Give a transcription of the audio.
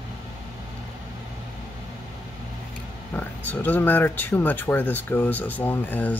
Alright, so it doesn't matter too much where this goes as long as